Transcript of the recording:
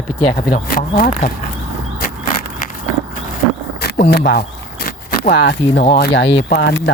ไปแจกครับพี่น้องป๊าดครับ มึงน้ำเบา ว่าที่นอใหญ่ปานใด